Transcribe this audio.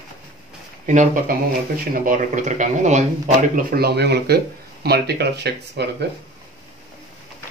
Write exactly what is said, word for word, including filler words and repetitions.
இன்னொரு பக்கமும் உங்களுக்கு சின்ன பார்டர் கொடுத்துருக்காங்க. இந்த மாதிரி பாடிக்குள்ளே ஃபுல்லாகவே உங்களுக்கு multi colour sex வருது.